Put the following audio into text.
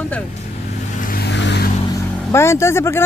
Va, entonces, ¿por qué no?